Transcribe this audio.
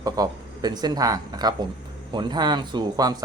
ประกอบเป็นเส้นทางนะครับผมหนทางสู่ความ